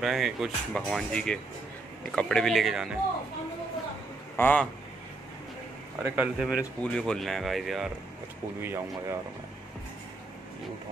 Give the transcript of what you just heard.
रहे हैं कुछ भगवान जी के ये कपड़े भी लेके जाने हैं। हाँ अरे कल से मेरे स्कूल भी खोलना है गाइस यार, स्कूल भी जाऊंगा यार मैं। ये उठाऊँ।